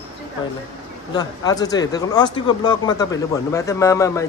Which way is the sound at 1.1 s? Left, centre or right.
Centre.